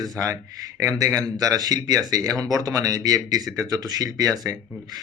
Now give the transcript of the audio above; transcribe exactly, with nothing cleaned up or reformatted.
যায়। এখন দেখেন যারা শিল্পী আছে, এখন বর্তমানে বিএফডিসিতে যত শিল্পী আছে।